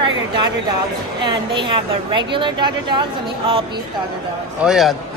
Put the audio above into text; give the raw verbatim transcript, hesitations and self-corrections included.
Are your Dodger dogs, and they have the regular Dodger dogs and the all beef Dodger dogs. Oh yeah.